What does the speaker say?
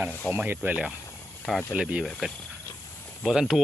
เขามาเฮ็ดไว้แล้ว ถ้าจระบีไว้ก็ บ่ทันทั่ว